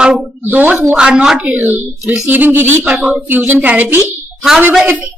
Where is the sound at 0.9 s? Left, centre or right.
Centre.